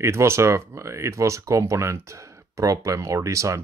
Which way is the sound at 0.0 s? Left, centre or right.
Right.